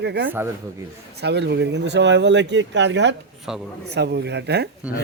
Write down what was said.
কাকা? সাবের ফকির। সাবের ফকির, কিন্তু সবাই বলে কি কার ঘাট? সাবুর ঘাট। হ্যাঁ।